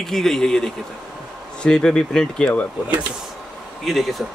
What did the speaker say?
की गई है। ये देखिए सर, स्लीव पे भी प्रिंट किया हुआ है पूरा। यस, ये देखिए सर।